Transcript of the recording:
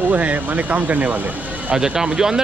वो है माने काम करने वाले। अच्छा, काम जो अंदर।